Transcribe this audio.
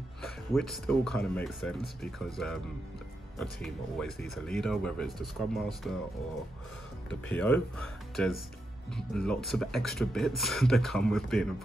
Which still kind of makes sense because a team always needs a leader, whether it's the Scrum Master or the PO. There's lots of extra bits that come with being a